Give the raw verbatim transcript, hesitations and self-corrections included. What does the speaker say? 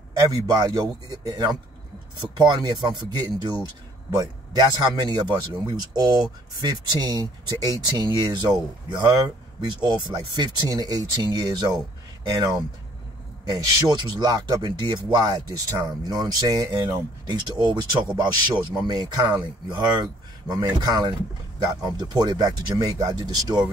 Everybody, yo, and I'm, pardon me if I'm forgetting dudes, but that's how many of us, and we was all fifteen to eighteen years old. You heard? We was all like fifteen to eighteen years old. And um, and Shorts was locked up in D F Y at this time. You know what I'm saying? And um, they used to always talk about Shorts. My man Conley, you heard? My man Conley got um, deported back to Jamaica. I did the story.